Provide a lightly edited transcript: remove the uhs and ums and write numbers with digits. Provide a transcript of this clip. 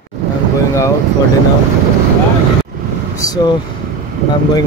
I'm going out for dinner. So I'm going.